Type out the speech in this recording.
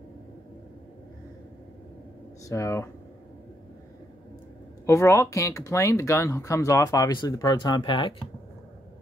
So, overall, can't complain. The gun comes off, obviously, the proton pack.